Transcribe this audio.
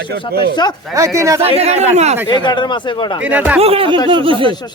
2700। এই 3000। এই গাড়ির মাছ। এই গাড়ির মাছ এই কটা? 3000। 2700।